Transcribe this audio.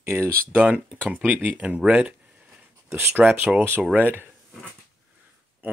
is done completely in red. The straps are also red.